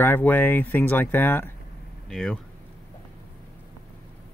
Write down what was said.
Driveway, things like that. New.